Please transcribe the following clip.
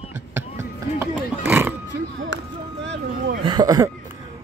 You get 2 points on that or what?